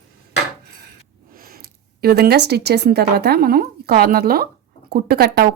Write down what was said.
ఈ విధంగా స్టిచ్ చేసిన తర్వాత మనం కార్నర్లో కుట్టు కట్.